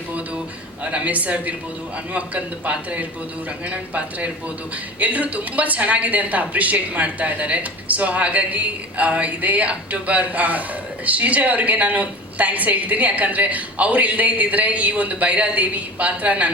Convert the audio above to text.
ಇರ್ಬೋದು, ರಮೇಶ್ ಸರ್ದು ಇರ್ಬೋದು, ಅನು ಅಕ್ಕಂದು ಪಾತ್ರ ಇರ್ಬೋದು, ರಂಗಣ್ಣನ ಪಾತ್ರ ಇರ್ಬೋದು, ಎಲ್ಲರೂ ತುಂಬ ಚೆನ್ನಾಗಿದೆ ಅಂತ ಅಪ್ರಿಷಿಯೇಟ್ ಮಾಡ್ತಾ ಇದ್ದಾರೆ. ಸೊ ಹಾಗಾಗಿ ಇದೇ ಅಕ್ಟೋಬರ್ ಶ್ರೀಜಯ್ ಅವರಿಗೆ ನಾನು thanks ಹೇಳ್ತೀನಿ. ಯಾಕಂದರೆ ಅವ್ರು ಇಲ್ಲದೆ ಇದ್ದಿದ್ರೆ ಈ ಒಂದು ಭೈರಾದೇವಿ ಪಾತ್ರ ನಾನು.